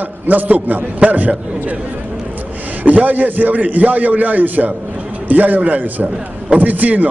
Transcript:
Наступна. Перше. Я являюся офіційно.